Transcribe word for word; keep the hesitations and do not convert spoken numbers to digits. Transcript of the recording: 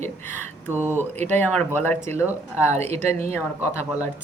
তো এটাই আমার বলার ছিল, আর এটা নিয়ে আমার কথা বলার।